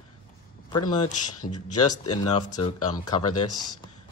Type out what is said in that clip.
Pretty much just enough to cover this.